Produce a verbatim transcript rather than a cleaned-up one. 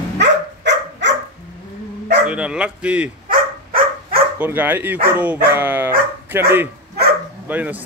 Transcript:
Đây là Lucky, con gái Ikodo và Candy. Đây là.